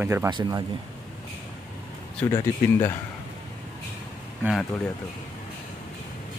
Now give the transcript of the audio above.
Banjarmasin lagi. Sudah dipindah. Nah, tuh lihat tuh.